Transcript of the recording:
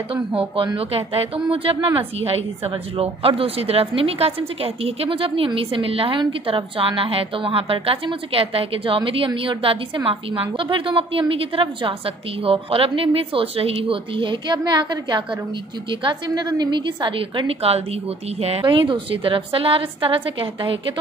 तुम हो कौन? वो कहता है तुम मुझे अपना मसीहा ही समझ लो। और दूसरी तरफ निमी कासिम से कहती है कि मुझे अपनी अम्मी से मिलना है, उनकी तरफ जाना है। तो वहाँ पर कासिम उसे कहता है कि जाओ मेरी अम्मी और दादी से माफी मांगो तो फिर तुम अपनी अम्मी की तरफ जा सकती हो। और अपनी अम्मी सोच रही होती है कि अब मैं आकर क्या करूंगी, क्योंकि कासिम ने तो निमी की सारी अकड़ निकाल दी होती है। वहीं दूसरी तरफ सलार इस तरह से कहता है कि तुम